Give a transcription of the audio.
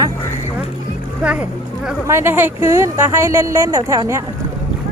ไม่ ไม่ได้ให้ขึ้นแต่ให้เล่นๆแถวๆเนี้ย